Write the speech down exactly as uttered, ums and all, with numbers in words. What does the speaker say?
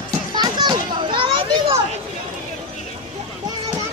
পাগল।